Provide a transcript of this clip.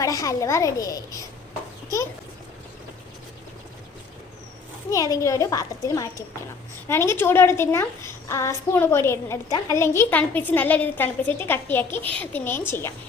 നമ്മുടെ ഹൽവ റെഡിയായി. ഓക്കെ, ഇനി ഏതെങ്കിലും ഒരു പാത്രത്തിൽ മാറ്റി വെക്കണം. വേണമെങ്കിൽ ചൂടോടെ തിന്നാം, സ്പൂണ് കോരി എടുത്താം, അല്ലെങ്കിൽ തണുപ്പിച്ച് നല്ല രീതിയിൽ തണുപ്പിച്ചിട്ട് കട്ടിയാക്കി തിന്നുകയും ചെയ്യാം.